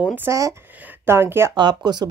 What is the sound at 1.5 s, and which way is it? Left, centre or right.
Speech, right.